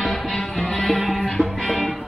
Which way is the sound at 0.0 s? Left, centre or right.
Centre.